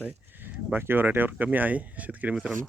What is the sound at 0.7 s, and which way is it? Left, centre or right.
Speech, right.